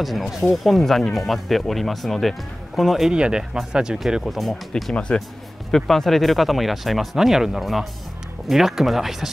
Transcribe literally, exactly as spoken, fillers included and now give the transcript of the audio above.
ージの総本山にも待っておりますので、このエリアでマッサージ受けることもできます。物販されている方もいらっしゃいます。何やるんだろうな。リラックマだ。久し